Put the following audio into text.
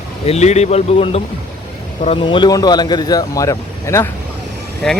LED bulb കൊണ്ടും കുറേ നൂല് കൊണ്ടും അലങ്കരിച്ച മരം. എന്നാ?